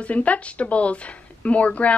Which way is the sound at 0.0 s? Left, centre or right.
Left.